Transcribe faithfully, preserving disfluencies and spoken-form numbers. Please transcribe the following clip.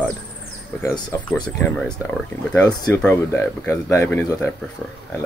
Because of course the camera is not working, but I'll still probably dive because diving is what I prefer. I